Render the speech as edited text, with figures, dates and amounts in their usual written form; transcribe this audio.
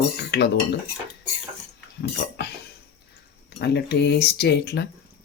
ഇട്ടിട്ടുള്ളത് കൊണ്ട്. അപ്പോൾ നല്ല ടേസ്റ്റി ആയിട്ടുള്ള.